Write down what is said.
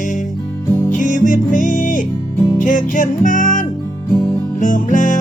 ชีวิตนี้เชกเช่นนั้น เริ่มแล้ว